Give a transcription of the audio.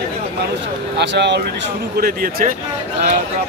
মানুষ আসা অলরেডি শুরু করে দিয়েছে। তো।